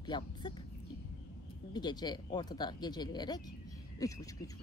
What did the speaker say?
Yaptık. Bir gece ortada geceleyerek 3,5-3,5.